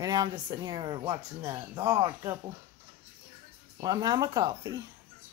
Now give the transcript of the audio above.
Right now I'm just sitting here watching the Odd Couple while I'm having my coffee.